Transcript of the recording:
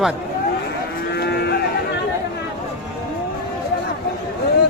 ধন্যবাদ।